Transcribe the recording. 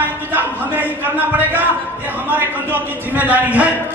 इंतजाम हमें ही करना पड़ेगा, ये हमारे कंधों की जिम्मेदारी है।